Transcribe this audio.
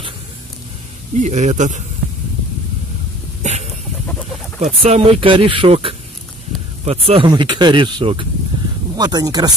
И этот. Под самый корешок. Под самый корешок. Вот они, красавцы.